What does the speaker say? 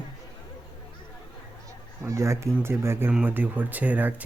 যা কিনছে ব্যাগের মধ্যে ভরছে, রাখছে।